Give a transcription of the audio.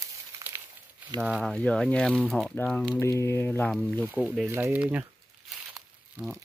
Là giờ anh em họ đang đi làm dụng cụ để lấy nhá. Đó.